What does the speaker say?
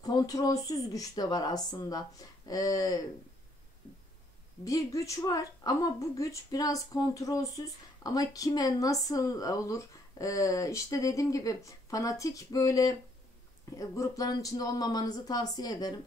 Kontrolsüz güç de var aslında. Bir güç var ama bu güç biraz kontrolsüz ama kime nasıl olur? İşte dediğim gibi fanatik böyle grupların içinde olmamanızı tavsiye ederim.